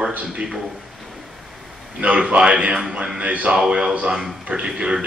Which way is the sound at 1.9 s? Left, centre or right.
Right.